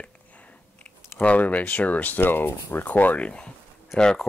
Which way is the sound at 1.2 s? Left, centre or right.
Left.